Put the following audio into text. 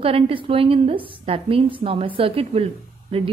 Current is flowing in this. That means now my circuit will reduce.